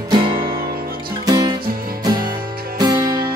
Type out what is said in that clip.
Tunggu, tunggu.